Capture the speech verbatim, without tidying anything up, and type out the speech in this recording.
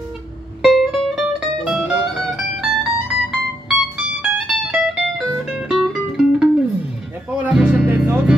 Yan po, wala po siyang dead note.